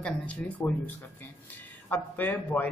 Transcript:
करने के लिए कोल यूज़ करते हैं। अब।